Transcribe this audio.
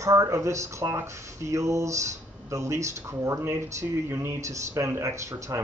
Part of this clock feels the least coordinated to you, you need to spend extra time.